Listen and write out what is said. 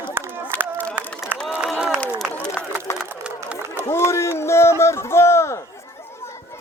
Курінь номер 2.